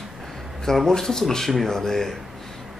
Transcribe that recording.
からもう一つの趣味はね、